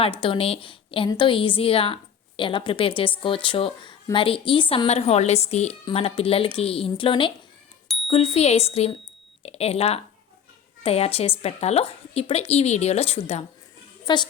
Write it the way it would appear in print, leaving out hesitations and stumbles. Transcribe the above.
వాటితోనే ఎంతో ఈజీగా ఎలా ప్రిపేర్ చేసుకోవచ్చో, మరి ఈ సమ్మర్ హాలిడేస్కి మన పిల్లలకి ఇంట్లోనే కుల్ఫీ ఐస్ క్రీమ్ ఎలా తయారు చేసి పెట్టాలో ఇప్పుడు ఈ వీడియోలో చూద్దాం. ఫస్ట్.